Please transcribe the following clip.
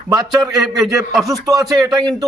বাচ্চার এই যে অসুস্থ আছে, এটা কিন্তু।